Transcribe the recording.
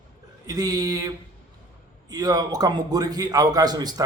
ఇది ఒక ముగ్గురికి అవకాశం ఇస్తారు.